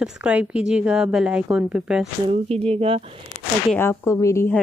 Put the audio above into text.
Subscribe कीजिएगा, bell icon पे press ज़रूर कीजिएगा ताकि आपको मेरी हर।